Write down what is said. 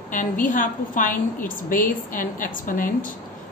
And we have to find its base and exponent.